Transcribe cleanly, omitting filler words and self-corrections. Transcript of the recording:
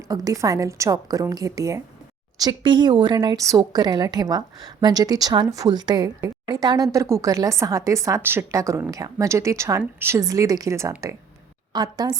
अगदी final chop करून घेते आहे. चिकपी ही ओव्हरनाईट सोक करायला ठेवा, म्हणजे ती छान फुलते आणि त्यानंतर कुकरला 6 ते 7 शिट्ट्या करून घ्या, म्हणजे ती छान शिजली देखील जाते. आता.